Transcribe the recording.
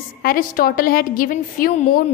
Aristotle had given few more.